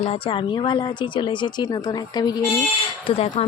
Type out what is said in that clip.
আছে, আমিও ভালো আছি। চলে এসেছি নতুন একটা ভিডিও নিয়ে। তো দেখো।